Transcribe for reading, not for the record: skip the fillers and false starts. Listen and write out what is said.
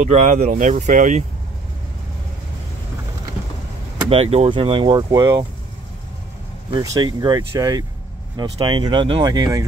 Drive that'll never fail you. Back doors and everything work well. Rear seat in great shape. No stains or nothing. Like anything's